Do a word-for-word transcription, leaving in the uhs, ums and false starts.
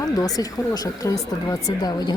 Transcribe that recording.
Досить хороша, триста двадцять дев'ять.